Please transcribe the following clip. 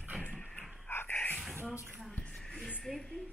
Okay. Welcome. You sleeping?